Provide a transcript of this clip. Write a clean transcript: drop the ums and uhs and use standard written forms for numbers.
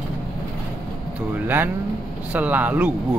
Dolan selalu.